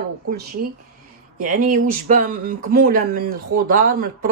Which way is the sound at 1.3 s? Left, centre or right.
Right.